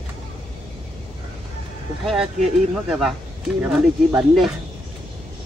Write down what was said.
Tôi thấy ở kia im quá kìa bà. Giờ mình đi trị bệnh đi.